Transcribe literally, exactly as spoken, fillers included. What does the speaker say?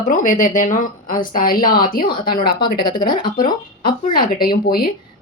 அப்புறம் வேத தினம் எல்லாத்தையும் தன்னோட அப்பா கிட்ட கத்துக்கிறார். அப்புறம் அப்புல்லா கிட்டையும் போய்.